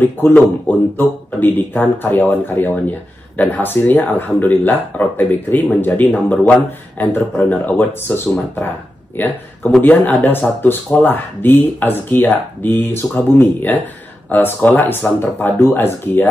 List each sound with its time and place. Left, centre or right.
0.0 s speech: left